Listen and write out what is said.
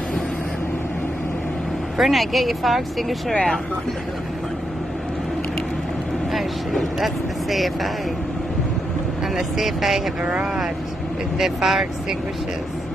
Bruno, get your fire extinguisher out. Oh shit, that's the CFA. And the CFA have arrived with their fire extinguishers.